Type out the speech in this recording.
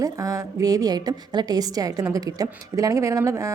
Gravy ആയിട്ടും നല്ല tasty ആയിട്ടും നമുക്ക് കിട്ടും. ഇതിലാണെങ്കിൽ വേറെ നമ്മൾ